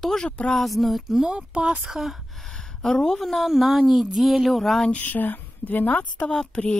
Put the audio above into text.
Тоже празднуют, но Пасха ровно на неделю раньше, 12 апреля.